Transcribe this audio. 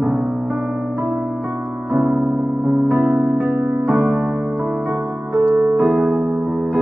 (no speech)